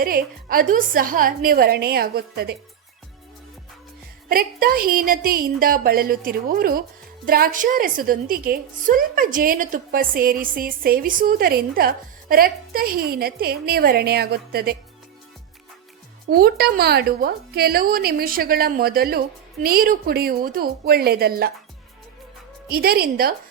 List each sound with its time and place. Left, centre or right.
0.0 s a woman's voice: right
4.3 s a woman's voice: right
16.3 s a woman's voice: right
22.7 s a woman's voice: right